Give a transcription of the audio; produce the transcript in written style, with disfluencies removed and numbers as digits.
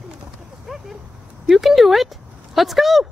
You can do it. Let's go.